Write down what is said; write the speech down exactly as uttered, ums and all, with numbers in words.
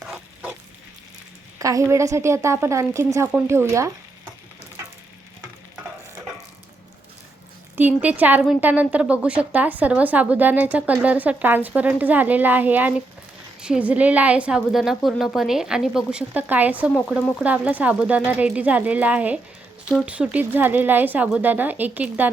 काही वेळासाठी आता आपण आणखीन झाकून ठेवूया. तीन ते चार मिनिटानंतर बघू शकता सर्व साबुदाण्याचा कलर असा ट्रान्सपरंट झालेला आहे आणि शिजलेला आहे साबुदाणा पूर्णपणे. आणि बघू शकता काय असं मोकळं मोकळं आपला साबुदाणा रेडी झालेला आहे, सुटसुटीत झालेला आहे साबुदाणा. एक एक दाणा.